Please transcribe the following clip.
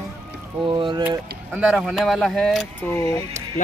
और अंधेरा होने वाला है तो।